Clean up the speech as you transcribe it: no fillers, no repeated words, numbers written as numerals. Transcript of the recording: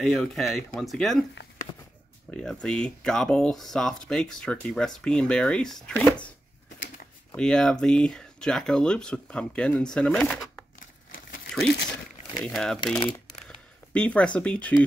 A-OK once again. We have the Gobble Soft Bakes Turkey Recipe and Berries treats. We have the Jackaloops with pumpkin and cinnamon treats. We have the beef recipe,